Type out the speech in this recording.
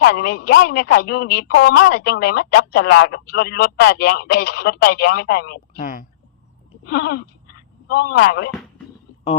ค่ะแม่ยายแม่ค่ะอยู่ดีโผล่มาแล้วจังไดมาจับฉลากรถป้ายแดงได้รถป้ายแดงไม่ค่ะแม่ ค่ะ งงมากเลย อ๋